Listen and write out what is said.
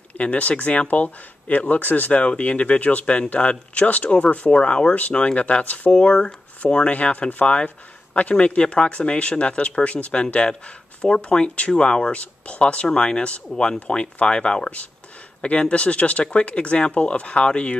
In this example, it looks as though the individual's been dead just over 4 hours, knowing that that's 4, 4.5, and 5. I can make the approximation that this person's been dead 4.2 hours plus or minus 1.5 hours. Again, this is just a quick example of how to use